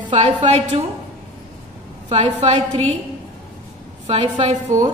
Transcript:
552, 553, 554.